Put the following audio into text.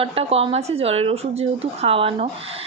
জ্বরটা কম আছে, জ্বরের ওষুধ যেহেতু খাওয়ানো।